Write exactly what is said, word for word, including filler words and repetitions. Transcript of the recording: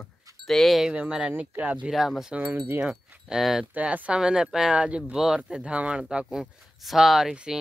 ते मेरा निकड़ा भिरा मासूम जियां। ते असां वेंदे पे अज बोर ते धावण ताकू सारी सीन।